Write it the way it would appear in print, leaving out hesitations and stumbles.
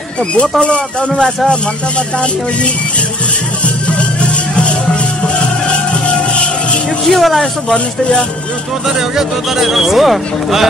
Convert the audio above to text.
बोतल हटाउनु भएको छ मन्त। यो के होला यसो भन्नुहोस् त। यो तोतरे हो क्या, तोतरे हो।